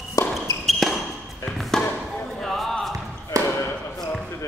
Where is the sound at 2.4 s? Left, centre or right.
Centre.